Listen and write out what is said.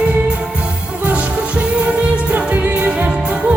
Важко вчити страхи, легко.